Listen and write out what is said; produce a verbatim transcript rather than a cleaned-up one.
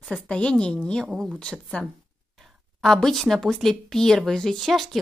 Состояние не улучшится. Обычно после первой же чашки.